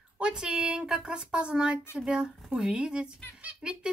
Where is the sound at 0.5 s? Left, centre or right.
Right.